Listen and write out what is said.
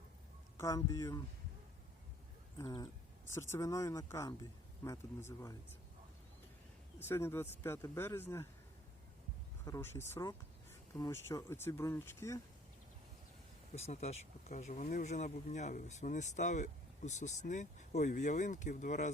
Камбієм, серцевиною на камбій метод називається. Сьогодні 25 березня, хороший срок, тому що оці брунючки, ось Наташа покажу, вони вже набубнявились. Вони стали у сосни, ой, в ялинки в два рази.